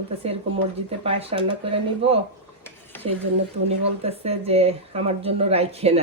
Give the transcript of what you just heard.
বলতেছে এরকম মসজিদে পায়েস রান্না করে নিব, সেই জন্য তো উনি বলতেছে যে আমার জন্য রাইখে না।